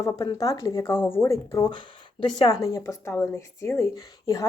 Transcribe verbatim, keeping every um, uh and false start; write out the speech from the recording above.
Пентаклів, яка говорить про досягнення поставлених цілей і.